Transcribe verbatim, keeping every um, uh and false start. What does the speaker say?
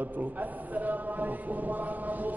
السلام عليكم ورحمة.